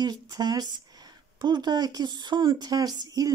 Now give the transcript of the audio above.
Bir ters, buradaki son ters.